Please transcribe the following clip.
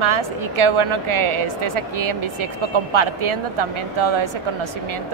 Más y qué bueno que estés aquí en BiciExpo compartiendo también todo ese conocimiento.